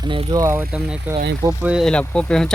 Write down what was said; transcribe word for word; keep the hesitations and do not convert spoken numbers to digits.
અને જો હવે તમને એક અહીં પોપે, એટલે પોપે.